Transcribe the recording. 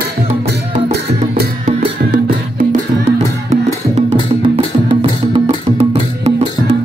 (no speech)